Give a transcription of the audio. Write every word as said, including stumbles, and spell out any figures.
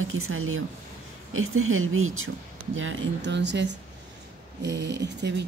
Aquí salió. Este es el bicho, ¿ya? Entonces, eh, este bicho.